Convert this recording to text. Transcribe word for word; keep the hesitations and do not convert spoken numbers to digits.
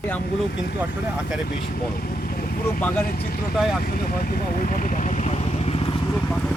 এই আমগুলো কিন্তু আসলে আকারে বেশ বড়। তো পুরো বাগানের চিত্রটাই আসলে হয়তো বা ওইভাবে দেখাতে পারবো না, পুরো বাগান।